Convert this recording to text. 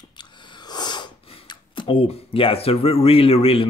Oh, yeah, it's a really, really